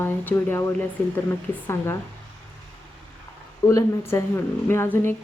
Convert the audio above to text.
ह्याचे व्हिडिओ आवडले असेल तर नक्कीच सांगा. उलन मॅटचा मी अजून एक.